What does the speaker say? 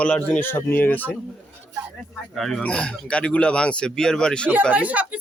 গলার জিনিস সব নিয়ে গেছে, গাড়িগুলা ভাঙছে, বিয়ের বাড়ির সব গাড়ি।